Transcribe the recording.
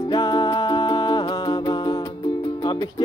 Dávám, abych tě.